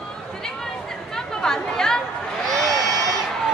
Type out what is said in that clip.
드림보이스 응원법 아세요?